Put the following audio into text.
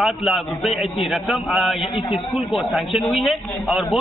7 लाख रुपए ऐसी रकम इस स्कूल को सैंक्शन हुई है और।